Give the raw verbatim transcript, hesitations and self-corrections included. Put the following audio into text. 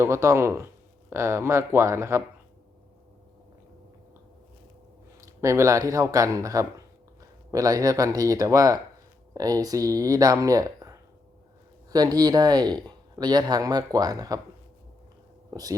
ก็ต้องอมากกว่านะครับ ในเวลาที่เท่ากันนะครับ เวลาที่เท่ากันที แต่ว่าไอ้สีดำเนี่ย เคลื่อนที่ได้ระยะทางมากกว่านะครับ สี